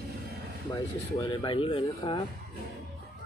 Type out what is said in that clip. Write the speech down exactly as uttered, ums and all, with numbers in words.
ใบสวยๆเลยใบนี้เลยนะครับ